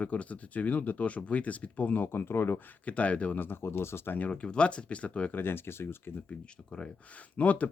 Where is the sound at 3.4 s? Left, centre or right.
Left.